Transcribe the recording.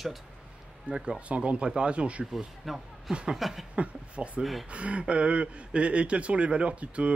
Shot. D'accord, sans grande préparation, je suppose. Non. Forcément. Et quelles sont les valeurs qui te